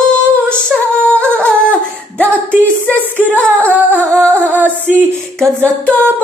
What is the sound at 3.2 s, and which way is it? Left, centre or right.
Singing, left.